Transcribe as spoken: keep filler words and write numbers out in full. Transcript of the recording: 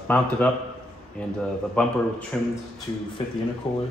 Mounted up, and uh, the bumper was trimmed to fit the intercooler.